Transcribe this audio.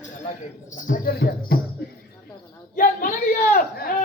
என் மனைவியோ.